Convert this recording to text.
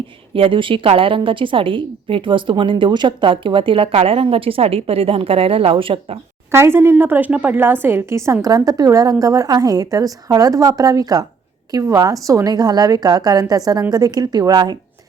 या दिवशी काळ्या रंगाची साडी भेटवस्तू म्हणून देऊ शकता किंवा तिला काळ्या रंगाची साडी परिधान करायला लावू शकता. काही जणींना प्रश्न पडला असेल की संक्रांत पिवळ्या रंगावर आहे तर हळद वापरावी का किंवा सोने घालावे का, कारण त्याचा रंग देखील पिवळा आहे.